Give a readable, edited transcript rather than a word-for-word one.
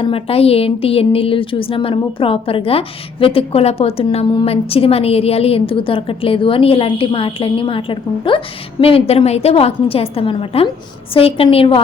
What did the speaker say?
అనమాట. ఏంటి ఎన్ని ఇల్లులు చూసినా మనము ప్రాపర్గా వెతుక్కోలేకపోతున్నాము, మంచిది మన ఏరియాలో ఎందుకు దొరకట్లేదు అని ఇలాంటి మాటలన్నీ మాట్లాడుకుంటూ మేమిద్దరం అయితే వాకింగ్ చేస్తామన్నమాట. సో ఇక్కడ నేను